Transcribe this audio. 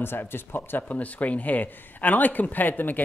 That have just popped up on the screen here, and I compared them against.